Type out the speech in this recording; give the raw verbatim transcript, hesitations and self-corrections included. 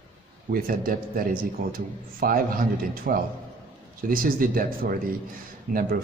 with a depth that is equal to five hundred twelve. So this is the depth or the number of